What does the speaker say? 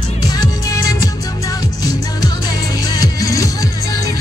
가능해 난 점점 더 깊은 어둠에.